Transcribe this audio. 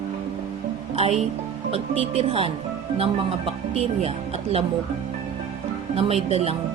Ay pagtitirhan ng mga bakterya at lamok na may dalang.